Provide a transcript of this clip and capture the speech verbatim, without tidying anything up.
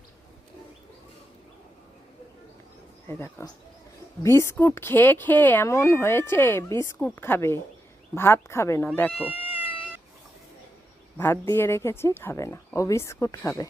এই দেখো, বিস্কুট খেয়ে খেয়ে এমন হয়েছে, বিস্কুট খাবে, ভাত খাবে না। দেখো, ভাত দিয়ে রেখেছি, খাবে না, ও বিস্কুট খাবে।